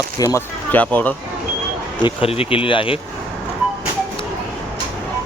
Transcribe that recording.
Famous चहा powder एक खरेदी केलेली आहे.